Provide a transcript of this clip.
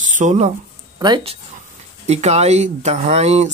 16, right. इकाई, दहाई,